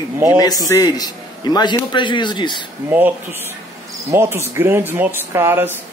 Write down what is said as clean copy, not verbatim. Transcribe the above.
Motos, de Mercedes. Imagina o prejuízo disso. Motos grandes, motos caras.